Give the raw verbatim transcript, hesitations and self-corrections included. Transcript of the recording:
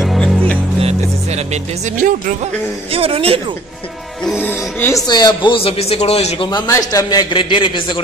Nada, sinceramente, esse miúdo, pá. Iwe Tonito. Isso é abuso psicológico. Mamãe está a me agredir psicologicamente.